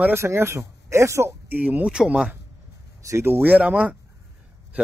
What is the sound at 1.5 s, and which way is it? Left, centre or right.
Speech, right.